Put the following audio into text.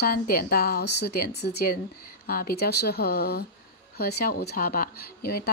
3点到4点之间啊，比较适合喝下午茶吧，因为。